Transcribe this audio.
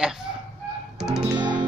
F.